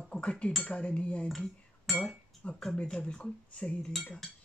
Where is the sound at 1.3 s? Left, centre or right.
Centre.